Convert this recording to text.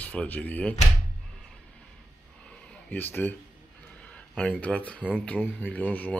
Sufragerie a intrat într-1,5 milion.